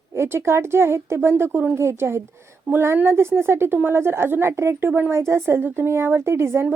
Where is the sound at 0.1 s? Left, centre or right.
Right.